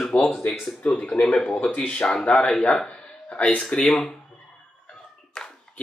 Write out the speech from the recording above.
Box देख सकते हो, दिखने में बहुत ही शानदार है यार। Ice cream.